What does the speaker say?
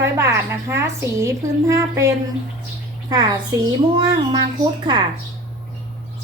บาทนะคะ สีพื้นผ้าเป็น ค่ะ สีม่วงมังคุดค่ะ